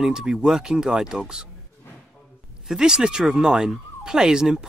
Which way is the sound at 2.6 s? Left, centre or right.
Centre.